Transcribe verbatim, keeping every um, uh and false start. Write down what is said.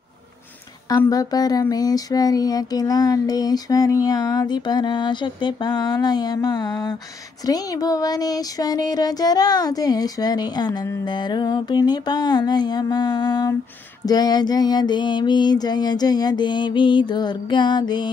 అంబ పరమేశ్వరి అఖిలాండేశ్వరి ఆది పరాశక్తి పాలయ మాం. శ్రీ భువనేశ్వరి రాజరాజేశ్వరి ఆనందరూపిణి పాలయ మాం. జయ జయ దేవి జయ జయ దేవి దుర్గా దేవి.